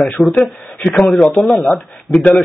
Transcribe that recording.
শুরুতে শিক্ষামন্ত্রী রতনলাল নাথ বিদ্যালয়।